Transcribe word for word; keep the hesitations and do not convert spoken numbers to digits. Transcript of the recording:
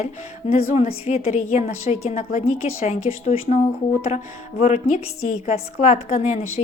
Внизу на світері є нашиті накладні кишеньки штучного хутра, воротник стійка, склад тканини.